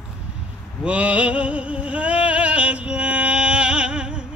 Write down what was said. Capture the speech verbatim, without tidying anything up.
Was blind.